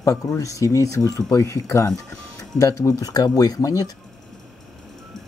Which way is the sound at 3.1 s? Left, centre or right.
Left.